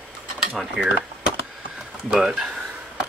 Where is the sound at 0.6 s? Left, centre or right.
Centre.